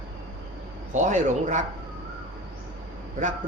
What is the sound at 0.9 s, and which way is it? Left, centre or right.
Speech, right.